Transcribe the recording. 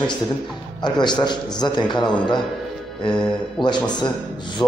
İstedim. Arkadaşlar zaten kanalımda ulaşması zor.